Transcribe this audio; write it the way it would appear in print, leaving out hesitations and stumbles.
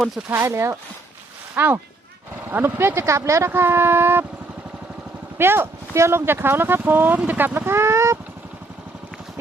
คนสุดท้ายแล้ว เอ้า เอาน้องเปรี้ยวจะกลับแล้วนะครับ เปรี้ยวเปรี้ยวลงจากเขาแล้วครับผมจะกลับแล้วครับ